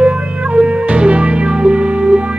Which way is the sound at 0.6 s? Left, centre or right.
Right.